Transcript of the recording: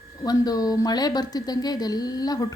ಒಂದು ಮಳೆ ಬರ್ತಿದ್ದಂಗೆ ಇದೆಲ್ಲ.